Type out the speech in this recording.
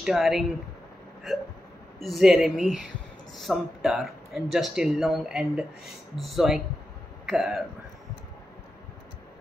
Starring Jeremy Sumpter and Justin Long and Zoe Kerr.